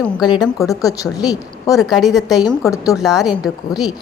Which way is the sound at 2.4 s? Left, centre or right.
Centre.